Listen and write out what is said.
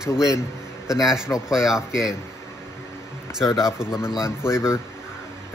To win the national playoff game. Started off with lemon lime flavor.